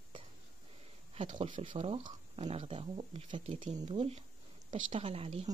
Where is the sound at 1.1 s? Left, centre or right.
Right.